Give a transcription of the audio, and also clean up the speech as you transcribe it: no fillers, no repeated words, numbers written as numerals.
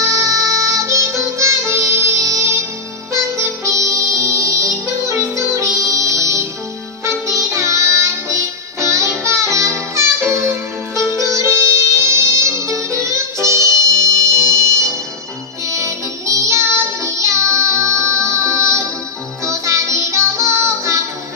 가는 황금빛 노을소리 한들한들 가을바람 타고 딩구름 두둥실 해는 뉘엿뉘엿 저 산을 넘어가고.